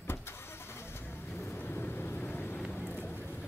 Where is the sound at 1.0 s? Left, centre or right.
Left.